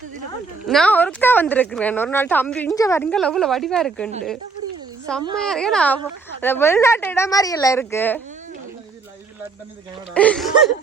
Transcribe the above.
நான் ஒருக்கா வந்திருக்கிறேன் ஒரு நாள். தம்பி இங்க வரீங்க, எவ்வளவு வடிவா இருக்குண்டு, செம்மையா இருக்கு. ஏன்னா அந்த வெளிநாட்டு இடம் மாதிரி எல்லாம் இருக்கு. இது லண்டன், இது கனடா.